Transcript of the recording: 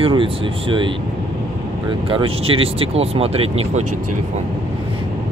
И все. И, короче, через стекло смотреть не хочет телефон.